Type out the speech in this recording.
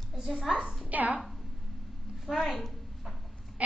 It's just us? Yeah. Fine.